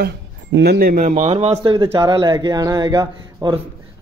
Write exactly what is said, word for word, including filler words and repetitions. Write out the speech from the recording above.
ننے مہمان واسطے وی تے چارہ لے کے آنا ہیگا اور۔